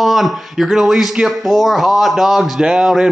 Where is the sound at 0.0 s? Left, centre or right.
Centre.